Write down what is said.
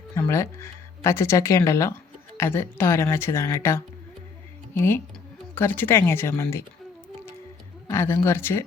നമ്മൾ പച്ചച്ചക്ക ഉണ്ടല്ലോ, അത് തോരൻ വെച്ചതാണ് കേട്ടോ. ഇനി കുറച്ച് തേങ്ങ ചമ്മന്തി, അതും കുറച്ച്.